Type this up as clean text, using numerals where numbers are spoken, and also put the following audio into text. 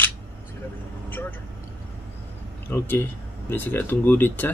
Let's get everything on the charger. Ok, dia cakap tunggu dia charge.